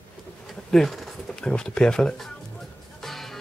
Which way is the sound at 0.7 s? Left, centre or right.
Centre.